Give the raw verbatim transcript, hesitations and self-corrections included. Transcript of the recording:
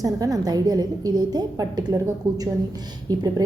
కానీ అంత ఐడియా లేదు. ఇదైతే పర్టికులర్గా కూర్చొని ఈ ప్రిపరేషన్.